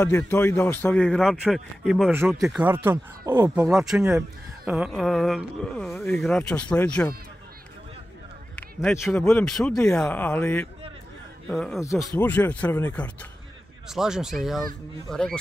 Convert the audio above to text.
Radi to i da ostavi igrače, imao je žuti karton, ovo povlačenje igrača s leđa. Neću da budem sudija, ali zaslužio je crveni karton. Slažem se, ja rekao.